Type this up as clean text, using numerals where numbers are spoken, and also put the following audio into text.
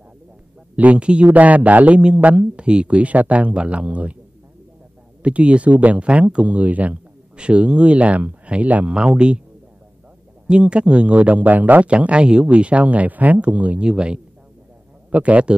Liền khi Giuđa đã lấy miếng bánh thì quỷ Sa-tan vào lòng người. Đức Chúa Giêsu bèn phán cùng người rằng: Sự ngươi làm hãy làm mau đi. Nhưng các người ngồi đồng bàn đó chẳng ai hiểu vì sao Ngài phán cùng người như vậy. Có kẻ tưởng.